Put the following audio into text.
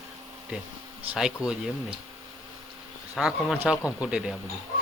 તે સાયખું હજી એમ ને, શાખોમાં શાખોમાં ખોટી રહે આ બધું.